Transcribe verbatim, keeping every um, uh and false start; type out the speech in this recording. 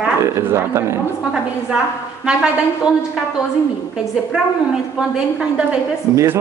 Exatamente. Vamos contabilizar, mas vai dar em torno de quatorze mil. Quer dizer, para um momento pandêmico ainda veio pessoas. Mesmo.